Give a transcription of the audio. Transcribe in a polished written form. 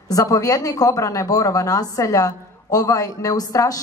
Zapovjednik obrane Borova naselja, ovaj neustrašivi